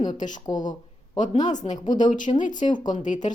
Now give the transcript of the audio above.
Кинути школу. Одна з них буде ученицею в кондитерській.